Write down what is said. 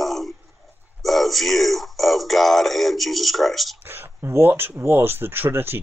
view of God and Jesus Christ. What was the Trinity